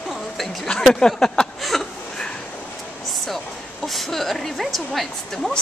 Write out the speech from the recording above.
Oh, thank you. So, of Rivetto wines, the most